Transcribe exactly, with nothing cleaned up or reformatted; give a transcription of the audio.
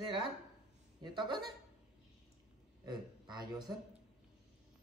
ទៀតអត់យកតុកណាអឺប៉ាយកសិន។